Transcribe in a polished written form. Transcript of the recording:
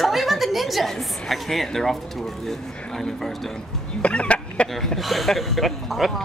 Tell me about the ninjas. I can't. They're off the tour. I Am Empire's done.